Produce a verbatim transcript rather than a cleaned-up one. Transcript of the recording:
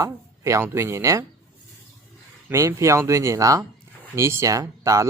ဖယောင်းသွင်းချင်တယ်မင်းဖယောင်းသွင်းချင်လား။ 你想打。